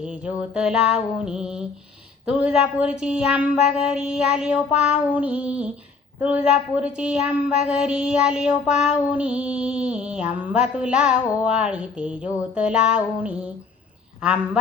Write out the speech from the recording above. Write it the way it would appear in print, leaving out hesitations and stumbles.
ज्योत लावणी. तुळजापूरची आंबा घरी आली ओ पाहुणी, तुळजापूरची आंबा घरी आली ओ पाहुणी, आंबा तुला ओवाळी ते ज्योत लावणी. आंबा.